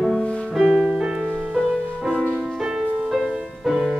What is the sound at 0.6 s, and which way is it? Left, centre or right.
Music, centre.